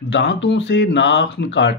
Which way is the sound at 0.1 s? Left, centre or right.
Left.